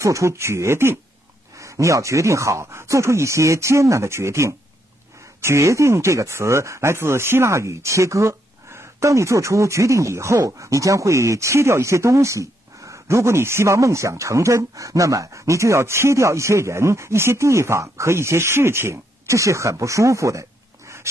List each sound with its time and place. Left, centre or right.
0.0 s speech: right
1.6 s speech: right